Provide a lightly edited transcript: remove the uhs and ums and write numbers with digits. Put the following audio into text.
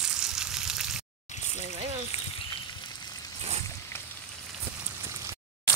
Mas vai não.